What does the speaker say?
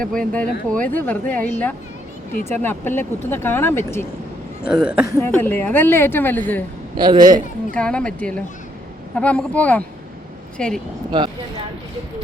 അപ്പോൾ എന്തായാലും പോയത് വെറുതെ ആയില്ല. ടീച്ചറിനെ അപ്പലിനെ കുത്തുന്ന കാണാൻ പറ്റി. അതെ. അതല്ലേ ഏറ്റവും വലുത്. അതെ. കാണാൻ പറ്റിയല്ലോ. അപ്പോൾ നമുക്ക് പോകാം. ശരി.